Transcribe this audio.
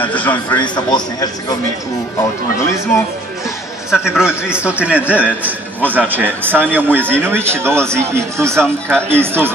Državnog prvenstva Bosne i Hercegovine u automobilizmu. Startni broj 309 vozač je Sanio Mujezinović, dolazi iz Tuzlanka iz Tuzla.